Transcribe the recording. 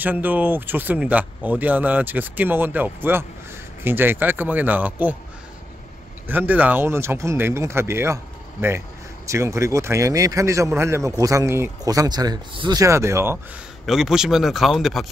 컨디션도 좋습니다. 어디 하나 지금 습기 먹은 데 없고요. 굉장히 깔끔하게 나왔고 현대 나오는 정품 냉동탑이에요. 네, 지금 그리고 당연히 편의점을 하려면 고상차를 쓰셔야 돼요. 여기 보시면은 가운데 바퀴.